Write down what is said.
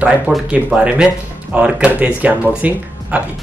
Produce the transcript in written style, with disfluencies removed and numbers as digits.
Tripod के बारे में और करते हैं इसकी अनबॉक्सिंग अभी।